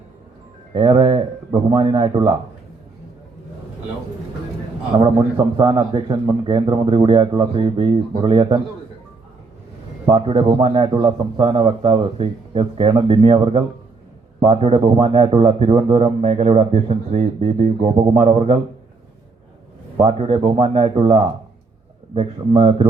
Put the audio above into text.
ഏറെ ബഹുമാന്യനായിട്ടുള്ള നമ്മുടെ മുൻ സംസ്ഥാന അധ്യക്ഷൻ, മുൻ കേന്ദ്രമന്ത്രി കൂടിയായിട്ടുള്ള ശ്രീ വി മുരളിയേട്ടൻ, പാർട്ടിയുടെ ബഹുമാനായിട്ടുള്ള സംസ്ഥാന വക്താവ് ശ്രീ എസ് കേണൽ ഡിന്നി അവർകൾ, പാർട്ടിയുടെ ബഹുമാനായിട്ടുള്ള തിരുവനന്തപുരം മേഖലയുടെ അധ്യക്ഷൻ ശ്രീ ബി ബി ഗോപകുമാർ അവർകൾ, പാർട്ടിയുടെ ബഹുമാനായിട്ടുള്ള.